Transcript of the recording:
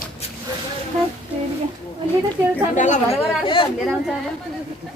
उसले त तेरो चापमा घर घर अर्को लिएर आउँछ अब।